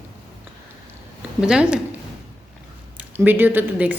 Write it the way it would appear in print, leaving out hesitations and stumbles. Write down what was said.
বোঝা গেছে? ভিডিওতে তো দেখছি।